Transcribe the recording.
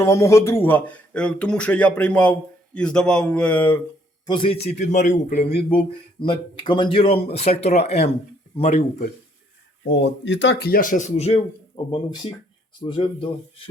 Мого друга, тому що я приймав і здавав позиції під Маріуполем. Він був командиром сектора М Маріуполь. От. І так я ще служив, обманув всіх, служив до.